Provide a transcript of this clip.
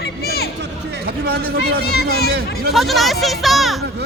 잡히면 안 돼, 서준아, 잡히면 안 돼. 일어나. 서준아, 할 수 있어.